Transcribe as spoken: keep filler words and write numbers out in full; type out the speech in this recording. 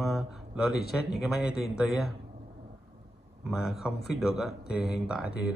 Lỡ reset những cái máy a tê và tê á mà không fix được á, thì hiện tại thì.